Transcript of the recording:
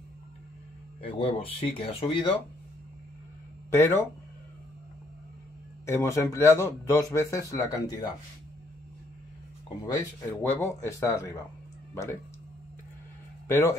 El huevo sí que ha subido, pero hemos empleado dos veces la cantidad. Como veis, el huevo está arriba, ¿vale? Pero